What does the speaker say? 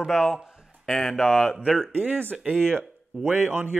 Doorbell. And there is a way on here.